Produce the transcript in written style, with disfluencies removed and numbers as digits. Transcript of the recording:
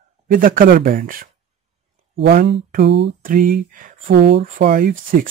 with the color bands 1, 2, 3, 4, 5, 6.